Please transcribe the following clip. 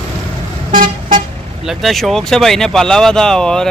लगता है शौक से भाई ने पाला हुआ था और।